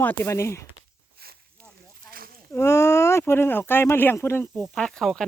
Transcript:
ติบัดนี้ เอ้ยผู้หนึงเอาไก่มาเลี้ยงผู้หนึงปลูกผักเข้ากัน